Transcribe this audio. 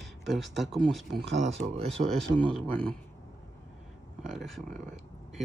Pero está como esponjada, so eso no es bueno. A ver, déjame ver.